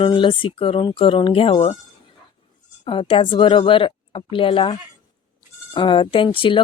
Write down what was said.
लसीकरण करून घ्यावं. त्याचबरोबर आपल्याला त्यांची.